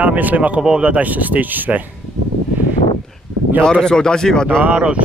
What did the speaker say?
Ja mislim ako Bog da da će se stići sve. Narod se odaziva. Narod.